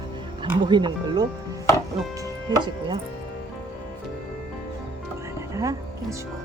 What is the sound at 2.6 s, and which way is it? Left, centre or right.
Speech, centre.